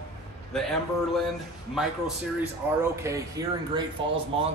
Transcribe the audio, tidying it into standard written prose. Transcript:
The Emberlind Micro Series ROK here in Great Falls, Montana.